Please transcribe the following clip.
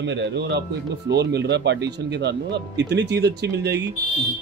में रह रहे हो और आपको एक में फ्लोर मिल रहा है पार्टीशन के साथ में, मतलब इतनी चीज़ अच्छी मिल जाएगी।